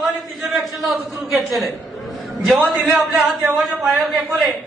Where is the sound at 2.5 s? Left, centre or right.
Centre.